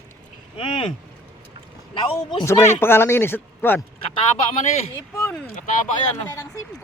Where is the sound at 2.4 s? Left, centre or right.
Left.